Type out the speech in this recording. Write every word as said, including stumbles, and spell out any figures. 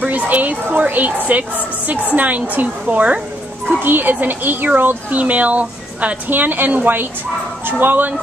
Is A four eight six six nine two four. Cookie is an eight-year-old female, uh, tan and white, Chihuahua and